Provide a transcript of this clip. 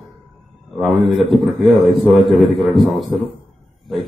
రామాంజనేయ గారు చెప్పినట్టుగా రైతు స్వరాజ్య వేదిక లాంటి సంస్థలు రైతు.